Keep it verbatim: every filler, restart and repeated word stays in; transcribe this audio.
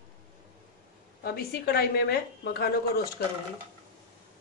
अब इसी कढ़ाई में मैं मखानों को रोस्ट करूंगी।